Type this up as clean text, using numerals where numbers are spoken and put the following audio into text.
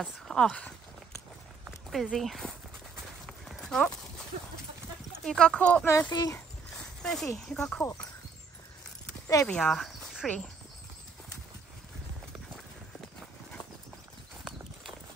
Off. Busy. Oh, you got caught, Murphy. Murphy, you got caught. There we are, free.